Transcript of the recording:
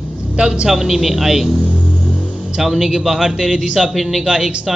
तब छावनी में आए। छावनी के बाहर तेरे दिशा फिरने का एक स्थान।